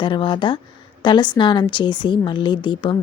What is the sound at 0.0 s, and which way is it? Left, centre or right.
A woman's voice, centre.